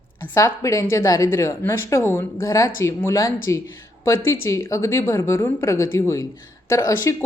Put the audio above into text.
7 पिढ्यांचे दारिद्र्य नष्ट होऊन घराची, मुलांची, पतीची अगदी भरभरून प्रगती होईल. तर अशी.